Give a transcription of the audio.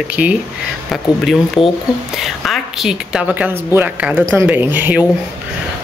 Aqui, pra cobrir um pouco. Aqui que tava aquelas buracadas também, eu